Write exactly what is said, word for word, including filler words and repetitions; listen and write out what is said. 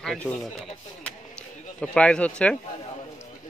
চুলনাটা। তো প্রাইস হচ্ছে?